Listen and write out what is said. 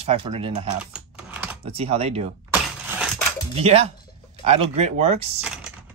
500 and a half. Let's see how they do. Yeah, idle grit works.